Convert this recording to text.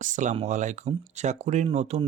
আসসালামু আলাইকুম। চাকুরির নতুন।